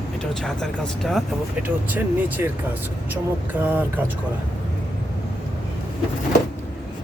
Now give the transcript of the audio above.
এটা হচ্ছে হাতার কাজটা এবং এটা হচ্ছে নিচের কাজ, চমৎকার কাজ করা।